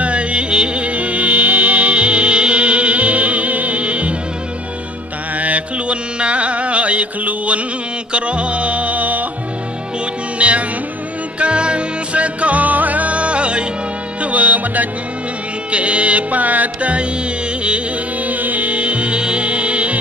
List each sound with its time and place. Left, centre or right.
0.0 s music: right
5.4 s music: right
10.4 s music: right
18.2 s music: right